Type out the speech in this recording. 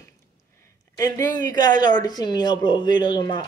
And then you guys already see me upload videos on my